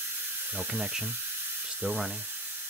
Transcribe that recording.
No connection. Still running.